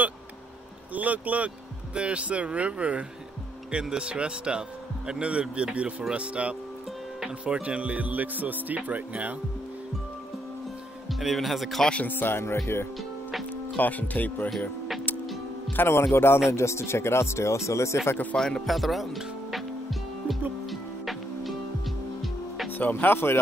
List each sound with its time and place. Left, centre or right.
0.9 s speech: right
11.1 s speech: centre
12.0 s speech: left
12.4 s speech: left
13.7 s speech: left
15.7 s speech: left
18.3 s speech: centre
18.7 s music: centre
22.7 s speech: left